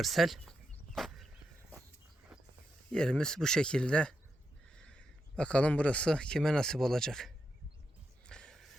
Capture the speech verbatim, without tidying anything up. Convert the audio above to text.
Parsel. Yerimiz bu şekilde. Bakalım burası kime nasip olacak.